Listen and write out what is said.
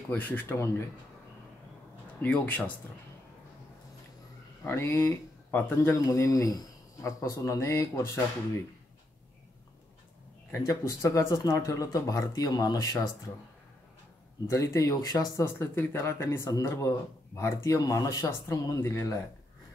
वैशिष्ट्य म्हणजे योगशास्त्र. आणि पातंजल मुनींनी आजपासून अनेक वर्षापूर्वी त्यांच्या पुस्तकाचंच नाव ठेवलं होतं भारतीय मानसशास्त्र. जरी ते योगशास्त्र असले तरी त्याला त्यांनी संदर्भ भारतीय मानसशास्त्र म्हणून दिलेला आहे.